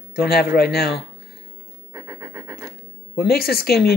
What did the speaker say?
Don't have it right now. What makes this game